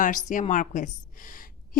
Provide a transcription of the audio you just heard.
Garcia Marquez.